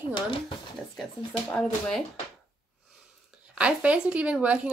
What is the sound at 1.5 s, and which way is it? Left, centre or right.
Speech, centre.